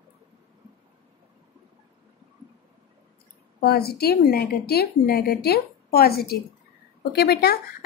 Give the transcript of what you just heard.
Positive, negative, negative, positive. Okay बेटा।